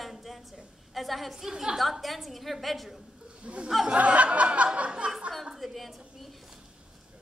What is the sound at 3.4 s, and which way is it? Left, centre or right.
Speech, right.